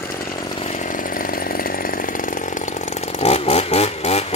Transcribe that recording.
(no speech)